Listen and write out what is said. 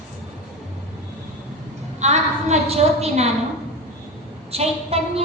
ಆತ್ಮಜ್ಯೋತಿ ನಾನು, ಚೈತನ್ಯ.